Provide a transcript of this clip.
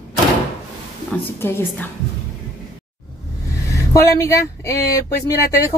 Así que ahí está. Hola amiga, pues mira, te dejo.